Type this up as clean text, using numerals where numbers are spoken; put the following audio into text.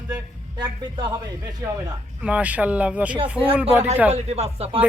যে এক বিদ্যা হবে, বেশি হবে না। মাশাআল্লাহ দর্শক, ফুল বডিটা। বাচ্চা।